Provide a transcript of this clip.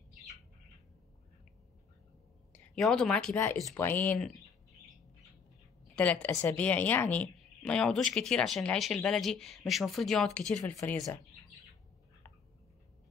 يقعدوا معاكي بقى أسبوعين، 3 أسابيع، يعني ما يقعدوش كتير عشان العيش البلدي مش مفروض يقعد كتير في الفريزر.